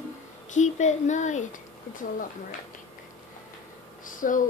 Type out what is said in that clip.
Keep it night. It's a lot more epic. So.